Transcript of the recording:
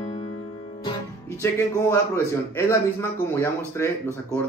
Y chequen cómo va la progresión. Es la misma como ya mostré los acordes.